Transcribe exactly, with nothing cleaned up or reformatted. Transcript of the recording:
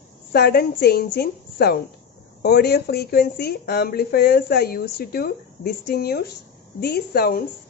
Sudden change in sound. Audio frequency amplifiers are used to distinguish these sounds.